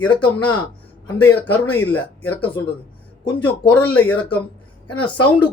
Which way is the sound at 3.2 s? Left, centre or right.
Centre.